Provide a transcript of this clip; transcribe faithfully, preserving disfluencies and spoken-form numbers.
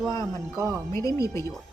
ว่ามันก็ไม่ได้มีประโยชน์